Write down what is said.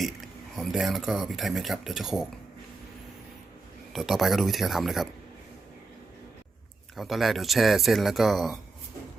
หอมแดงแล้วก็พริกไทยเม็ดครับเดี๋ยวจะโขลก เดี๋ยวต่อไปก็ดูวิธีการทำเลยครับ ครับตอนแรกเดี๋ยวแช่เส้นแล้วก็